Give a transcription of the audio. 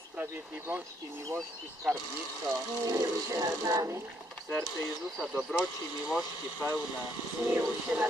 Sprawiedliwości, miłości skarbnico. Zmiłuj się nad nami. Serce Jezusa dobroci, miłości pełne. Zmiłuj się nad